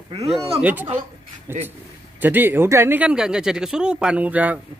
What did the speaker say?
Belum. Ya, kalau Jadi ya udah, ini kan nggak jadi kesurupan udah.